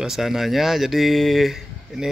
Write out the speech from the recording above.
Suasananya jadi ini.